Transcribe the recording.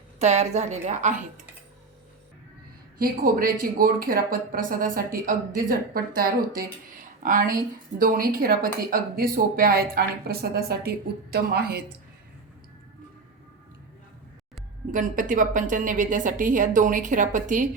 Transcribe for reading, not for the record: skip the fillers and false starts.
तयार झालेल्या आहेत. ही खोबऱ्याची गोड खिरापत प्रसादासाठी अगदी झटपट तयार होते आणि दोन्ही खिरापती अगदी सोप्या आहेत आणि प्रसादासाठी उत्तम आहेत. गणपती बाप्पांच्या नैवेद्यासाठी ह्या दोन्ही खिरापती.